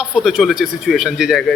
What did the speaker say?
হতে চলেছে সিচুয়েশন যে জায়গায়।